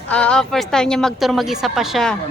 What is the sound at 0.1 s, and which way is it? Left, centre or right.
A woman's voice, centre.